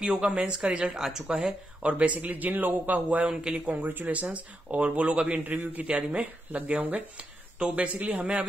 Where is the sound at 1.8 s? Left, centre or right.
Right.